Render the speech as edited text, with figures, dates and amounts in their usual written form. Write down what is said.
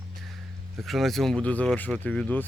Так що на цьому буду завершувати відос.